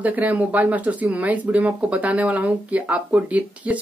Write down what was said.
देख रहे हैं मोबाइल मास्टर सी। मैं इस वीडियो में आपको बताने वाला हूं कि आपको DTH।